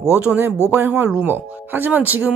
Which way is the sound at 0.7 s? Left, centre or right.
Right.